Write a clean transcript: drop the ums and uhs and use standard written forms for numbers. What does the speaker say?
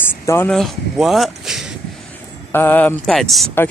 Done work. Beds.